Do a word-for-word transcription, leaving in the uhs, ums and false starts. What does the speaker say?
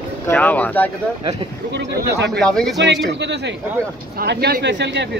क्या बात। रुको रुको रुको, I'm loving his hosting. रुको, एक मिनट रुको तो सही। आज क्या स्पेशल क्या है फिर?